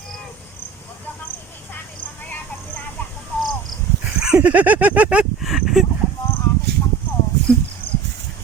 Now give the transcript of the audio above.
Huwag kang manghingi sa akin mamaya pag nilaga ko to. Alam mo, akin lang to.